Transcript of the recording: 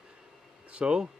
So.